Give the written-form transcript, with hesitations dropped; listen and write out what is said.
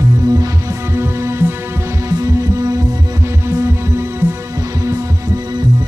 (no speech)